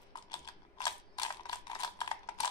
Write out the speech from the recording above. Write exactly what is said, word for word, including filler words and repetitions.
(no speech)